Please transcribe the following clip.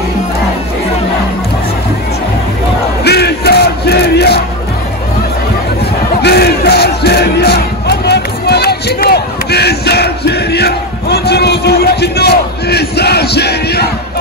Les Algériens. Les Algériens. Les Algériens. Les Algériens.